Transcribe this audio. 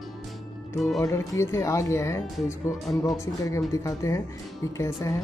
तो ऑर्डर किए थे, आ गया है। तो इसको अनबॉक्सिंग करके हम दिखाते हैं कि कैसा है।